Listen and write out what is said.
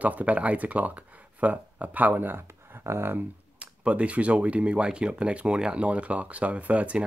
Off to bed at 8 o'clock for a power nap. But this resulted in me waking up the next morning at 9 o'clock, so a 13